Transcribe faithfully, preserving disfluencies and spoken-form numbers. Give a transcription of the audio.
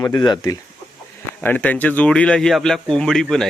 मध्ये जातील. आणि त्यांच्या जोडीला ही आपल्या कोंबडी पण आहे.